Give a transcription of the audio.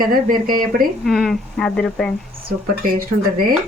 కదా బీరకాయ ఎప్పుడు అదిరిపోయింది, సూపర్ టేస్ట్ ఉంటుంది.